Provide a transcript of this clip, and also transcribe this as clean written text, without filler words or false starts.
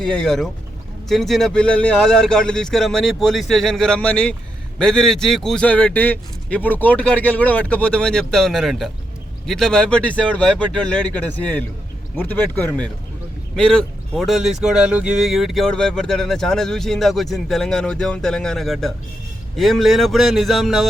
CI గారు చిన్న చిన్న పిల్లల్ని ఆధార్ కార్డులు తీసుకురమ్మని, పోలీస్ స్టేషన్కి రమ్మని బెదిరించి కూర్చోబెట్టి ఇప్పుడు కోర్టు కాడికి వెళ్ళి కూడా పట్టుకపోతామని చెప్తా ఉన్నారంట. ఇట్లా భయపెట్టిస్తేవాడు భయపెట్టేవాడు లేడు ఇక్కడ సిఐలు, గుర్తుపెట్టుకోరు మీరు. మీరు ఫోటోలు తీసుకోవడాలు గివి వీటికి ఎవడు భయపడతాడన్న చాలా చూసి ఇందాక వచ్చింది తెలంగాణ ఉద్యమం, తెలంగాణ గడ్డ. ఏం లేనప్పుడే నిజాం నవాబ్.